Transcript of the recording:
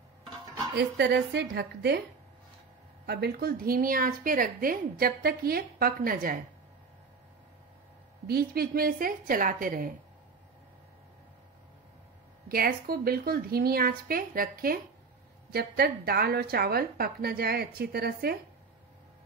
इस तरह से ढक दे और बिल्कुल धीमी आंच पे रख दें जब तक ये पक न जाए। बीच बीच में इसे चलाते रहें। गैस को बिल्कुल धीमी आंच पे रखें जब तक दाल और चावल पक न जाए अच्छी तरह से।